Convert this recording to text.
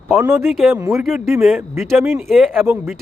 অন্যদিকে মুরগির ডিমে ভিটামিন এ এবং